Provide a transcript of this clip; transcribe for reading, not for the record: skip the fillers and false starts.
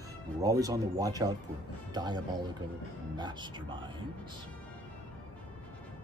And we're always on the watch out for diabolical masterminds.